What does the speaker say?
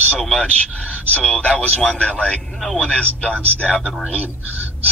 So much. So that was one that, like, no one has done Stab and Rain.